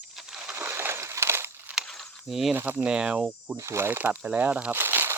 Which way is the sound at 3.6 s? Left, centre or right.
Right.